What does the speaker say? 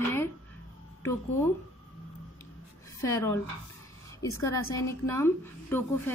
है टोकोफेरॉल। इसका रासायनिक नाम टोकोफेरॉल।